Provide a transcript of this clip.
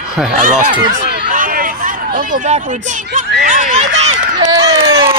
I lost it. Don't go backwards. Yay!